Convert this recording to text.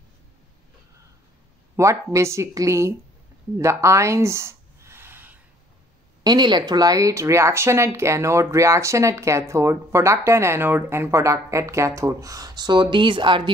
What basically the ions in electrolyte, reaction at anode, reaction at cathode, product at anode and product at cathode. So these are the